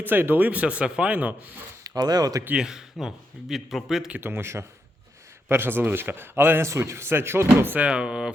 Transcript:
Цей долився, все файно, але отакі, ну, від пропитки, тому що перша заливочка. Але не суть, все чітко, все.